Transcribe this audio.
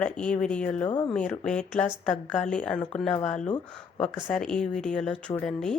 ఈ వీడియోలో మీరు వెయిట్ లాస్ తగ్గాలి అనుకున్న వాళ్ళు ఒకసారి ఈ వీడియోలో చూడండి.